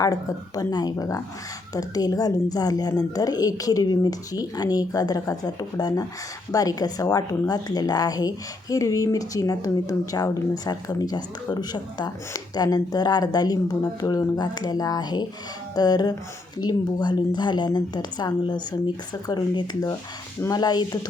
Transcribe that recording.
अडकत पण नाही बघा. तर तेल घालून झाल्यानंतर एक हिरवी मिरची आणि एक अद्रकाचा तुकडा ना बारीक असं वाटून घातलेला आहे. हिरवी मिरची ना तुम्ही तुमच्या आवडीनुसार कमी जास्त करू शकता. त्यानंतर अर्धा लिंबू ना पिळून घातलेला आहे. तर लिंबू घालून झाल्यानंतर चांगलं असं मिक्स करून घेतलं. मला इथं.